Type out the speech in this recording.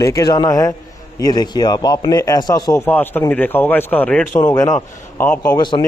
लेके जाना है। ये देखिए आप, आपने ऐसा सोफ़ा आज तक नहीं देखा होगा। इसका रेट सुनोगे ना आप कहोगे सन्नी।